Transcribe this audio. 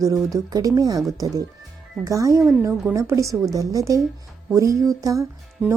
ಉದುರುವುದು ಕಡಿಮೆ ಆಗುತ್ತದೆ. ಗಾಯವನ್ನು ಗುಣಪಡಿಸುವುದಲ್ಲದೆ ಉರಿಯೂತ.